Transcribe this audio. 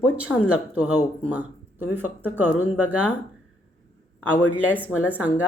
खूपच छान लागतो हा उपमा. तुम्ही फक्त करून बघा, आवडल्यास मला सांगा.